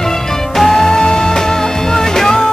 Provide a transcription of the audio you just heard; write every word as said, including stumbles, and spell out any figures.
(no speech)